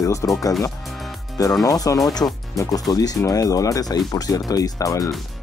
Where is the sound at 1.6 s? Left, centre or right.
Left.